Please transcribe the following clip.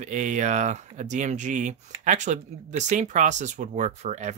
A DMG. Actually, the same process would work for